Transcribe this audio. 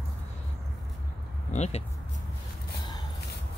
Okay.